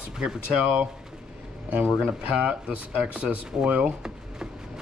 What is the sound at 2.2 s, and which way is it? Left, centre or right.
Speech, right.